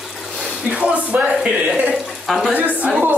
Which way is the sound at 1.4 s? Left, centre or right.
Right.